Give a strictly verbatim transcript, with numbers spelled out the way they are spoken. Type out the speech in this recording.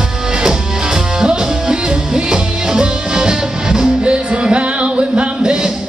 Gonna be a mean woman if you mess around with my man.